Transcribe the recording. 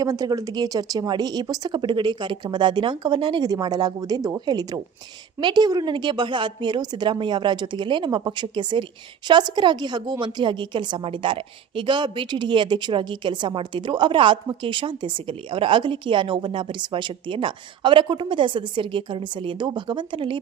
ಮುಖ್ಯಮಂತ್ರಿಗಳೊಂದಿಗೆ ಚರ್ಚೆ ಮಾಡಿ ಈ ಪುಸ್ತಕ ಬಿಡುಗಡೆ ಕಾರ್ಯಕ್ರಮದ ದಿನಾಂಕವನ್ನು ನಿಗದಿ ಮಾಡಲಾಗುವುದೆಂದು ಹೇಳಿದರು. ಮೇಟಿಯವರು ನನಗೆ ಬಹಳ ಆತ್ಮೀಯರು. ಸಿದ್ದರಾಮಯ್ಯ ಅವರ ಜೊತೆಯಲ್ಲೇ ನಮ್ಮ ಪಕ್ಷಕ್ಕೆ ಸೇರಿ ಶಾಸಕರಾಗಿ ಹಾಗೂ ಮಂತ್ರಿಯಾಗಿ ಕೆಲಸ ಮಾಡಿದ್ದಾರೆ. ಈಗ ಬಿಟಿಡಿಎ ಅಧ್ಯಕ್ಷರಾಗಿ ಕೆಲಸ ಮಾಡುತ್ತಿದ್ದರು. ಅವರ ಆತ್ಮಕ್ಕೆ ಶಾಂತಿ ಸಿಗಲಿ, ಅವರ ಅಗಲಿಕೆಯ ನೋವನ್ನ ಭರಿಸುವ ಶಕ್ತಿಯನ್ನ ಅವರ ಕುಟುಂಬದ ಸದಸ್ಯರಿಗೆ ಕರುಣಿಸಲಿ ಎಂದು ಭಗವಂತನಲ್ಲಿ.